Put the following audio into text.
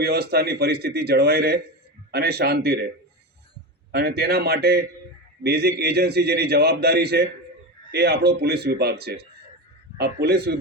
વ્યવસ્થાની પરિસ્થિતિ જળવાઈ રહે અને શાંતિ રહે અને તેના માટે બેઝિક એજન્સી જેની જવાબદારી છે એ આપણો પોલીસ વિભાગ છે. આ પોલીસ.